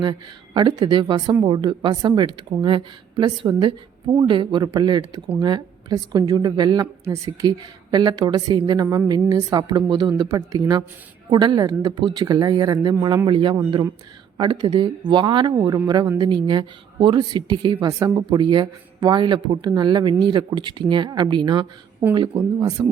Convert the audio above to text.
அடுத்தது வசம்பு எடுத்துக்கோங்க. ப்ளஸ் வந்து பூண்டு ஒரு பல் எடுத்துக்கோங்க. ப்ளஸ் கொஞ்சோண்டு வெல்லம் நசுக்கி வெல்லத்தோடு சேர்ந்து நம்ம மென்று சாப்பிடும்போது வந்து பார்த்திங்கன்னா குடலில் இருந்து பூச்சிகள்லாம் இறந்து மலம் வழியாக வந்துடும். அடுத்தது வாரம் ஒரு முறை வந்து நீங்கள் ஒரு சிட்டிகை வசம்பு பொடியை வாயில் போட்டு நல்லா வெந்நீரை குடிச்சிட்டிங்க அப்படின்னா உங்களுக்கு வந்து வசம்பு.